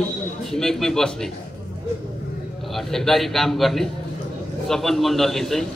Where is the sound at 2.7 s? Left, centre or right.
Centre.